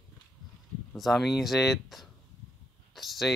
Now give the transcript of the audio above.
Zamířit. 3.